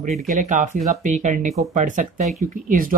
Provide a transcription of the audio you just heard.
breed के लिए काफ़ी ज़्यादा पे करने को पड़ सकता है, क्योंकि इस